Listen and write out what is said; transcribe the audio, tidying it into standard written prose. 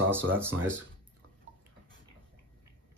Sauce, so that's nice.